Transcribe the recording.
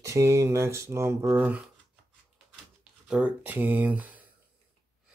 Next number 13.